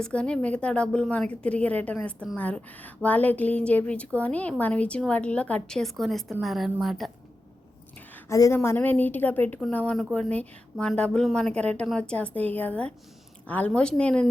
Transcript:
చేసుకొని మిగతా డబ్బులు మనకి తిరిగి రిటర్న్ ఇస్తున్నారు. వాళ్ళే క్లీన్ చేయించుకొని మనం ఇచ్చిన వాటిల్లో కట్ చేసుకొని ఇస్తున్నారు అనమాట. అదేదో మనమే నీట్గా పెట్టుకున్నాం అనుకోండి, మన డబ్బులు మనకి రిటర్న్ వచ్చేస్తాయి కదా. ఆల్మోస్ట్ నేను.